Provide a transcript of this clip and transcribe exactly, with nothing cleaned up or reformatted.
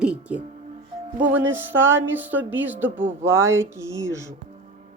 Дикі, бо вони самі собі здобувають їжу.